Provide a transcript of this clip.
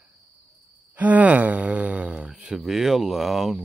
To be alone.